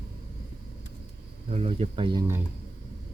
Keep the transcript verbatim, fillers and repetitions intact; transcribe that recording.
แล้วเราจะไปยังไง